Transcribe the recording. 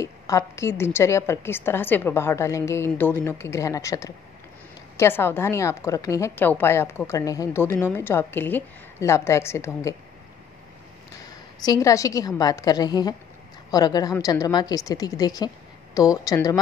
आपकी दिनचर्या पर किस तरह से प्रभाव डालेंगे इन 2 दिनों के ग्रह नक्षत्र, क्या सावधानियां आपको रखनी है, क्या उपाय आपको करने हैं इन 2 दिनों में जो आपके लिए लाभदायक सिद्ध होंगे। सिंह राशि की हम बात कर रहे हैं और अगर हम चंद्रमा की स्थिति देखें तो चंद्रमा